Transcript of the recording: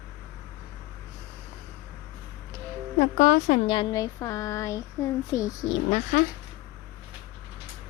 แล้วก็สัญญาณ Wi-Fi ขึ้น4ขีดนะคะ